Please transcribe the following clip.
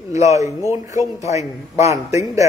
Lời ngôn không thành, bản tính để.